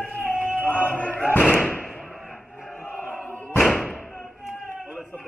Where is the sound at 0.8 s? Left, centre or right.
Left.